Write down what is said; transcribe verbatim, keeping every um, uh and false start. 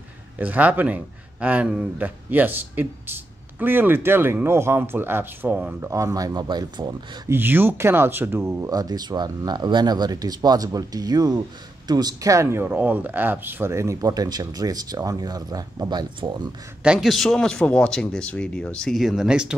is happening. And yes, it's clearly telling no harmful apps found on my mobile phone. You can also do, uh, this one whenever it is possible to you to scan your all the apps for any potential risks on your, uh, mobile phone. Thank you so much for watching this video. See you in the next one.